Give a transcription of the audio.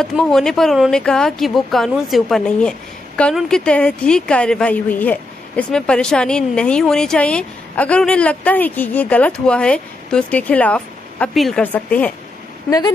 खत्म होने पर उन्होंने कहा कि वो कानून से ऊपर नहीं है, कानून के तहत ही कार्रवाई हुई है, इसमें परेशानी नहीं होनी चाहिए। अगर उन्हें लगता है कि ये गलत हुआ है तो इसके खिलाफ अपील कर सकते हैं। नगर।